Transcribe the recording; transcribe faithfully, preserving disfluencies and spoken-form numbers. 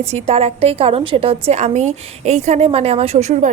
তার একটাই কারণ, সেটা হচ্ছে আমি এইখানে মানে আমার শ্বশুর।